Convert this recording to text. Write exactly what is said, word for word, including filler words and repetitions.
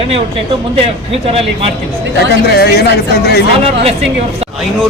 ಎರಡನೇ ಔಟ್ಲೆಟ್ ಮುಂದೆ ಫ್ಯೂಚರಲ್ಲಿ ಮಾಡ್ತೀವಿ. ಯಾಕಂದ್ರೆ ಏನಾಗುತ್ತೆ ಅಂದ್ರೆ ಇಲ್ಲಿ All are blessing your. ಐನೂರು.